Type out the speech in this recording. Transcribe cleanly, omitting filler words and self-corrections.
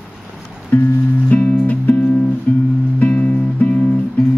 (no speech)